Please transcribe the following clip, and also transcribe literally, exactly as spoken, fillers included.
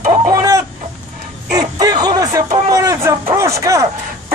Поклонят и тихо да се помолят за прошка.